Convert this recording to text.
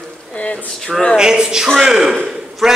It's true. It's true.